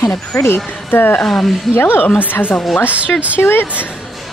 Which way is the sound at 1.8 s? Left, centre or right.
Left.